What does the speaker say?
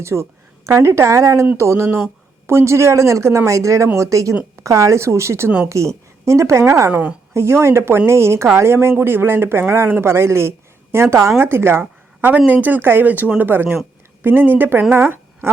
കണ്ടിട്ട് ആരാണെന്ന് തോന്നുന്നു? പുഞ്ചിരിയോടെ നിൽക്കുന്ന മൈഥിലിയുടെ മുഖത്തേക്ക് കാളി സൂക്ഷിച്ചു നോക്കി. നിന്റെ പെങ്ങളാണോ? അയ്യോ എന്റെ പൊന്നെ, ഇനി കാളിയമ്മയും കൂടി ഇവളെന്റെ പെങ്ങളാണെന്ന് പറയില്ലേ, ഞാൻ താങ്ങത്തില്ല. അവൻ നെഞ്ചിൽ കൈ വെച്ചുകൊണ്ട് പറഞ്ഞു. പിന്നെ നിന്റെ പെണ്ണാ?